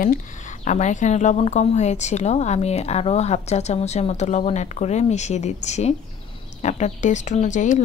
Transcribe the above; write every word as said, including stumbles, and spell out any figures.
আমার এখানে লবণ কম হয়েছিল, আমি আরও হাফ চা চামচের মতো লবণ অ্যাড করে মিশিয়ে দিচ্ছি। আপনার টেস্ট অনুযায়ী।